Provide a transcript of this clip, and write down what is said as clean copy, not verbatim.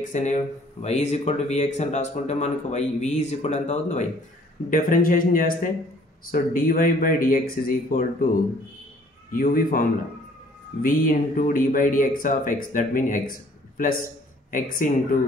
అని y is equal to vx అని రాసుకుంటే మనకు why, v is equal ఎంత అవుతుంది? Why. Differentiation చేస్తే, so dy by dx is equal to uv formula, v into d by dx of x, that mean x, plus x into.